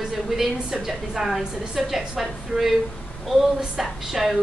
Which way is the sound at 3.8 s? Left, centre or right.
Centre.